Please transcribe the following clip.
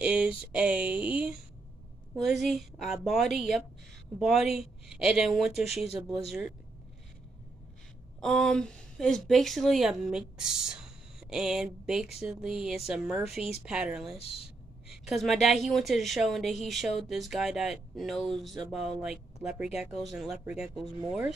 is a, what is he? A body, yep, body. And then winter, she's a blizzard. It's basically a mix, and basically it's a Murphy's patternless. Cause my dad, he went to the show and then he showed this guy that knows about like leopard geckos and leopard geckos morphs.